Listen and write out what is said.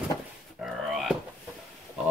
Alright.